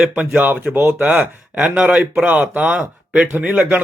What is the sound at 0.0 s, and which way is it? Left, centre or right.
Speech, right.